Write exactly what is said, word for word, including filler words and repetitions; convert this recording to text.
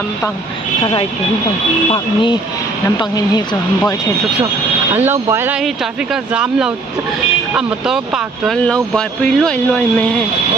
Lampang ka right lampang park ni lampang hin hi chu boy the tuk chu an lo boy lai hi traffic a jam lo a motor park chu an lo boy pui luai luai mai.